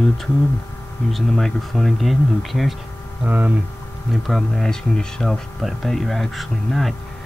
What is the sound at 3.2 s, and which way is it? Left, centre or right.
Speech, centre.